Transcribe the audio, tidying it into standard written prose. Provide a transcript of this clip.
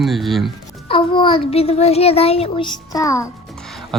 Не він. А от він виглядає ось так. А